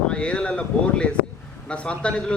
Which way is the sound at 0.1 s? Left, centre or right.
Centre.